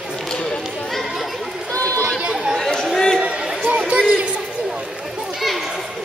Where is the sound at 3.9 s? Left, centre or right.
Right.